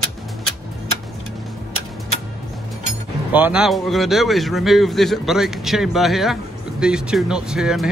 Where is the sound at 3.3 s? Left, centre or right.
Centre.